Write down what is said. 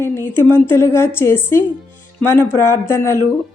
నీతిమంతులుగా చేసి మన ప్రార్థనలు.